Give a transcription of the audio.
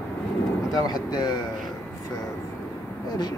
هذا واحد في.